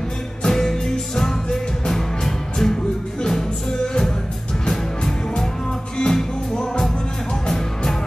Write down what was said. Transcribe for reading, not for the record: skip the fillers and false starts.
Me tell you something to be concerned. If you wanna keep a woman at home, gotta